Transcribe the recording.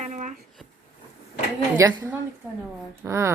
Tane var. Evet. Gel. Bundan iki tane var. Ha.